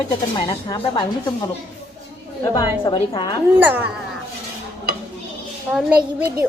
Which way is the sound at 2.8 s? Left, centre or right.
Centre.